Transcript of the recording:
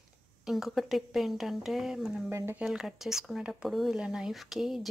ఇంకొక టిప్ ఏంటంటే మనం బెండకాయలు కట్ చేసుకునేటప్పుడు ఇలా నైఫ్కి